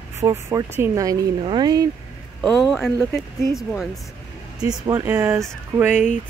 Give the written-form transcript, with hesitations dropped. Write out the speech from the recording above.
for $14.99. Oh, and look at these ones. This one is gray.